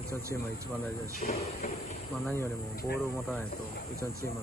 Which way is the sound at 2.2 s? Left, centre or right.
Centre.